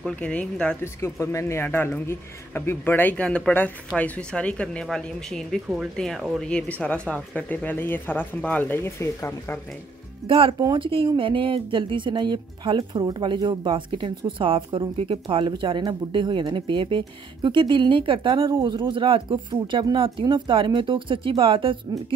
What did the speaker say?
के नहीं होता, तो इसके ऊपर मैं नया डालूंगी। अभी बड़ा ही गंद पड़ा, सफाई सुफाई सारी करने वाली है। मशीन भी खोलते हैं और ये भी सारा साफ़ करते हैं। पहले ये सारा संभाल रही है, फिर काम करते हैं। घर पहुंच गई हूँ। मैंने जल्दी से ना ये फल फ्रूट वाले जो बास्केट है उसको साफ़ करूँ, क्योंकि फल बेचारे ना बुढ़े हो जाते हैं पे पे, क्योंकि दिल नहीं करता ना रोज़ रोज़ रात को फ्रूट चाट बनाती हूँ ना अफ्तारी में, तो सच्ची बात है।